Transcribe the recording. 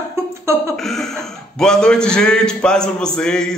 Boa noite, gente. Paz pra vocês.